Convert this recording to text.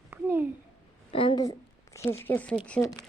Bu ne? Ben de keşke saçın.